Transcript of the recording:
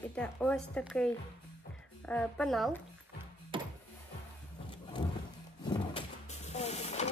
Іде ось такий пенал. Ось.